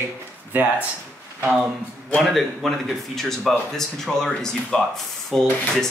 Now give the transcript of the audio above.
That one of the good features about this controller is you've got full